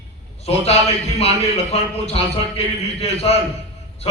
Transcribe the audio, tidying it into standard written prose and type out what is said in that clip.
શૌચાલયથી માંડી લખણપુર 66 કેવી સ્ટેશન.